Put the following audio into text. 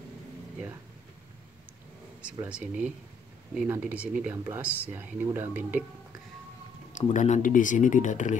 Ya. Sebelah sini. Ini nanti di sini diamplas ya. Ini udah bintik. Kemudian nanti di sini tidak terlihat.